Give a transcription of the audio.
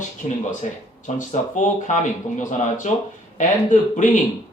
시키는 것에 전치사 for coming 동명사 나왔죠? And bringing.